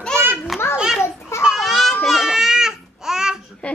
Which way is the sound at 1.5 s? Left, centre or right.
Centre.